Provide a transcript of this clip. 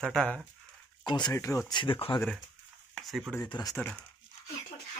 ରାସ୍ତାଟା କେଉଁ ସାଇଡ଼୍ରେ ଅଛି ଦେଖ ଆଗରେ, ସେଇପଟେ ଯେହେତୁ ରାସ୍ତାଟା।